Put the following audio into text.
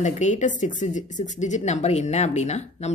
அந்த greatest six digit number என்ன அப்படின்னா நம்ம.